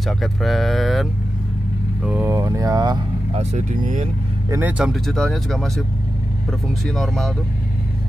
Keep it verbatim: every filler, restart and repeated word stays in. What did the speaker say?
Jaket, friend. Loh, ini ya, A C dingin. Ini jam digitalnya juga masih berfungsi normal tuh.